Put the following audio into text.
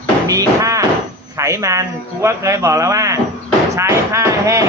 มีค่าไขมันครูก็เคยบอกแล้วว่า ใช้ผ้าแห้ง